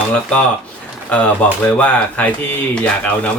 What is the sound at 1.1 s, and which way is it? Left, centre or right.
Speech, centre.